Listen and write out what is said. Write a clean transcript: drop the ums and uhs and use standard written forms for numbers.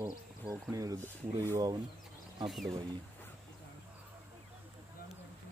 रोकनी हो तो उरे ही आवन आप दबाइए।